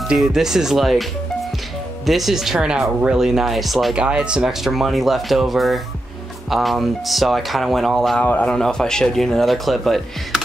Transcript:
Dude, this is turned out really nice. Like, I had some extra money left over, so I kind of went all out. I don't know if I showed you in another clip, but